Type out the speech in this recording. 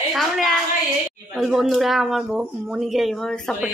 সামনে আয়। বল বন্ধুরা, আমার মনিকে এইভাবে সাপোর্ট।